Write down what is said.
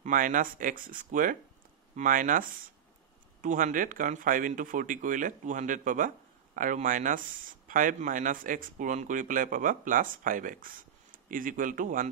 Minus x square minus 200, কাৰণ 5 into 40 কৰিলে 200 পাবা, আৰু minus five minus x পূৰণ কৰি পেলাই পাবা plus five x is equal to one.